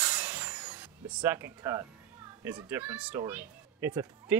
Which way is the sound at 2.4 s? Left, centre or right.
Centre.